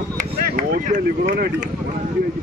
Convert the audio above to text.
നോക്കിയാ ലിബറോനടി.